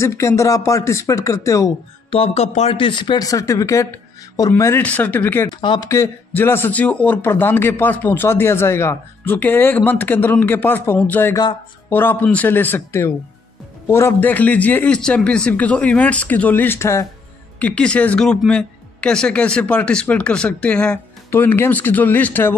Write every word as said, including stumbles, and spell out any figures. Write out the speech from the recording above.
के अंदर आप पार्टिसिपेट करते हो तो आपका पार्टिसिपेट सर्टिफिकेट और मेरिट सर्टिफिकेट आपके जिला सचिव और प्रधान के पास पहुंचा दिया जाएगा, जो कि एक मंथ के अंदर उनके पास पहुंच जाएगा और आप उनसे ले सकते हो। और अब देख लीजिए इस चैंपियनशिप के जो इवेंट्स की जो लिस्ट है कि किस एज ग्रुप में कैसे कैसे पार्टिसिपेट कर सकते हैं, तो इन गेम्स की जो लिस्ट है वो।